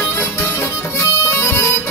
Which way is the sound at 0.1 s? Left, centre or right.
Left.